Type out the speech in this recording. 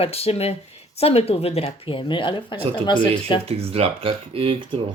Patrzymy, co my tu wydrapiemy, ale fajna ta Co tu kryje się maseczka. w tych zdrapkach? Którą?